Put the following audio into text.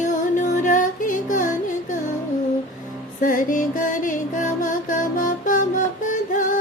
অনুরাগে গান গাও, সরে গরে গামা গামা পামা পা।